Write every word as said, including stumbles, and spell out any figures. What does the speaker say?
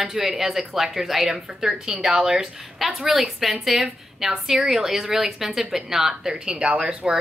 To it as a collector's item for thirteen dollars. That's really expensive. Now cereal is really expensive, but not thirteen dollars worth.